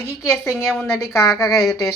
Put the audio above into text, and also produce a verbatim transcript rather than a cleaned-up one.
కేస్తే ఇంకేముందండి, కాకరకాయ టేస్ట్.